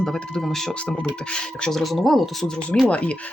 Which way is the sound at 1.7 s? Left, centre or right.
Centre.